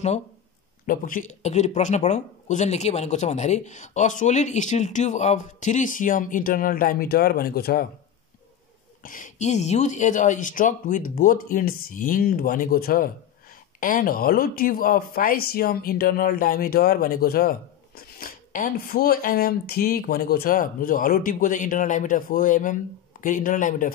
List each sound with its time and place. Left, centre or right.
0.8 s speech: left
9.0 s speech: left